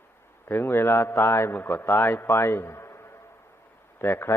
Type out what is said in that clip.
ถึงเวลาตายมันก็ตายไป แต่ใคร